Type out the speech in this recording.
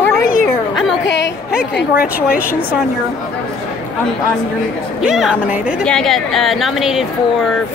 How are you? I'm okay. Hey, congratulations on your being nominated. Yeah, I got nominated for